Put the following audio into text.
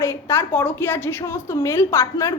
তার পরকীয়ার যে সমস্ত মেল পার্টনার।